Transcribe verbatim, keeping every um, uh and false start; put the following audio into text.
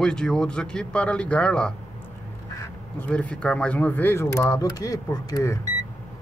Dois diodos aqui para ligar lá. Vamos verificar mais uma vez o lado aqui, porque